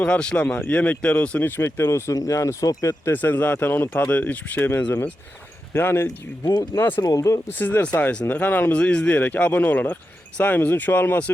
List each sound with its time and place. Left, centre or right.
0.0 s speech: centre
1.5 s speech: left
3.1 s speech: left
7.2 s speech: left
7.5 s speech: left